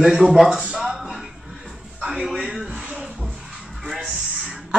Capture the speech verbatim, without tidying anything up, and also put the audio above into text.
Lego box. I will press.